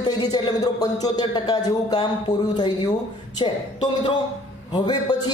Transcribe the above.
થઈ ગઈ છે, એટલે મિત્રો 75% જેવું કામ પૂરું થઈ ગયું છે. તો મિત્રો હવે પછી